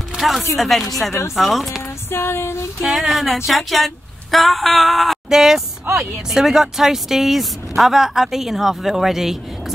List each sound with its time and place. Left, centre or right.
0.1 s speech: centre
2.0 s music: left
2.8 s speech: centre